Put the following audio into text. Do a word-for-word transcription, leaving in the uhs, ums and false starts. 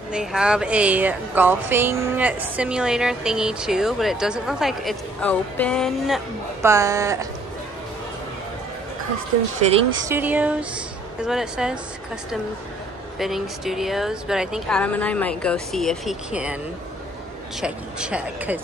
They have a golfing simulator thingy too, but it doesn't look like it's open, but Custom Fitting Studios is what it says. Custom Fitting Studios. But I think Adam and I might go see if he can checky check, because